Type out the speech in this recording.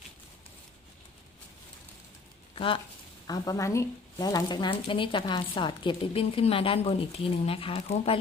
ก็เอาประมาณนี้ แล้วหลังจากนั้นแม่นิดจะพาสอดเก็บริบบิ้นขึ้นมาด้านบนอีกทีหนึ่งนะคะ โค้งไป